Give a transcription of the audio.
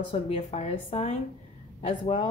Also be a fire sign as well.